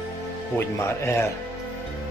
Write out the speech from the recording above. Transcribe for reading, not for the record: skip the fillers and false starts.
Hogy már el.